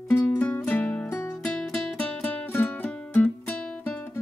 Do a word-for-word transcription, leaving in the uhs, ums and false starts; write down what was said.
(no speech)